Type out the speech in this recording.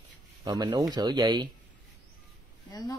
Rồi mình uống sữa gì? Nó.